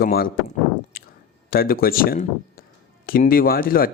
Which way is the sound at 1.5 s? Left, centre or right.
Left.